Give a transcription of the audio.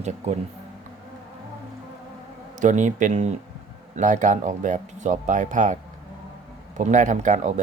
จักรกล ตัวนี้เป็น รายการออกแบบสอบปลายภาค ผมได้ทำการออกแบบ